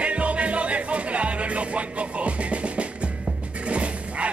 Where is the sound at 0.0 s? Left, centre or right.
Right.